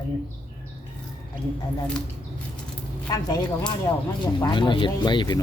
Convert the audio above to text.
อันนั้น ข้ามใส่ก็มาเลี้ยวมาเลี้ยวปลา เราเฮ็ดไว้พี่น้อง